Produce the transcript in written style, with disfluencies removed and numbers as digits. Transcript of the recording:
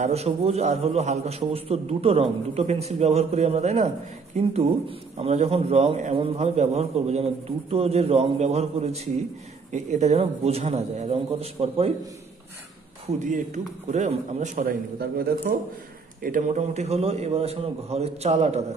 গাঢ় সবুজ আর হলো হালকা সবুজ, তো দুটো রং, দুটো পেন্সিল ব্যবহার করি আমরা, তাই না? কিন্তু আমরা যখন রং এমনভাবে ব্যবহার করবো যেন দুটো যে রং ব্যবহার করেছি এটা যেন বোঝা না যায়। রং কত পরপরই ফু দিয়ে একটু করে আমরা সরাই নিব। তারপরে দেখো এটা মোটামুটি হলো। এবার আসলে ঘরের চালাটা দেখো।